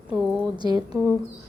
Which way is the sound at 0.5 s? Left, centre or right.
Centre.